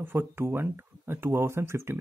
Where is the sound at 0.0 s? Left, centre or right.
Right.